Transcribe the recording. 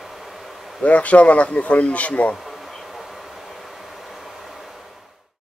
ועכשיו אנחנו יכולים לשמוע.